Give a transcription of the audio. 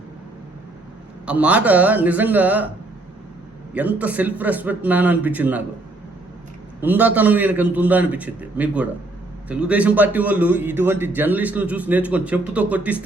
ఆ మాట నిజంగా ఎంత self respect man అనిపించింది నాకు. ఉందాతనం ఈయనకి ఎంత ఉందా అనిపించింది మీకు కూడా. తెలుగుదేశం పార్టీ వాళ్ళు ఇటువంటి జర్నలిస్టులను చూసి నేర్చుకొని చెప్పుతో కొట్టిస్తే.